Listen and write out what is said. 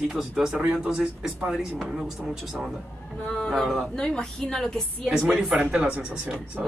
Y todo este rollo. Entonces es padrísimo, a mí me gusta mucho esa onda. No, la verdad. No me imagino lo que sientes. Es muy diferente la sensación, ¿sabes?